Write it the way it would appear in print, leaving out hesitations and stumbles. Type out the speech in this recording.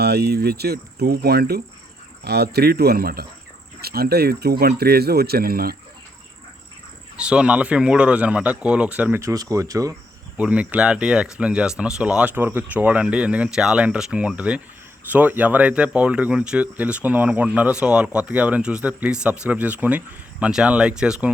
ఇవి వచ్చి 2.32 అనమాట. అంటే ఇవి 2.3 ఏజ్లో వచ్చాయి నిన్న. సో 43వ రోజు అనమాట. కోళ్ళు ఒకసారి మీరు చూసుకోవచ్చు. ఇప్పుడు మీకు క్లారిటీగా ఎక్స్ప్లెయిన్ చేస్తాను. సో లాస్ట్ వరకు చూడండి, ఎందుకంటే చాలా ఇంట్రెస్టింగ్ ఉంటుంది. సో ఎవరైతే పౌల్ట్రీ గురించి తెలుసుకుందాం అనుకుంటున్నారో, సో వాళ్ళు కొత్తగా ఎవరైనా చూస్తే ప్లీజ్ సబ్స్క్రైబ్ చేసుకుని మన ఛానల్ లైక్ చేసుకుని.